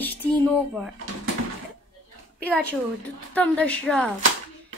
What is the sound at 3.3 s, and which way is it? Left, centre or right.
Speech, centre.